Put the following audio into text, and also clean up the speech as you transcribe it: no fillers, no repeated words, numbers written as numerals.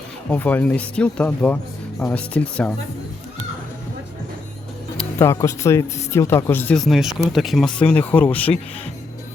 Овальний стіл та два стільця. Також цей стіл також зі знижкою, такий масивний, хороший.